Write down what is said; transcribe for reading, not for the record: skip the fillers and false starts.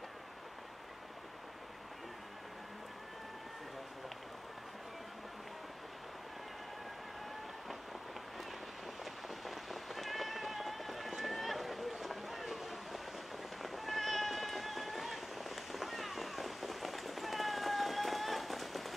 (no speech)